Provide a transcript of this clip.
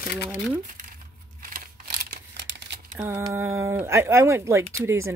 One. I went like 2 days in